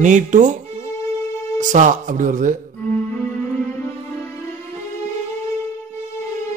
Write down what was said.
நீ டு சா அப்படி வருது.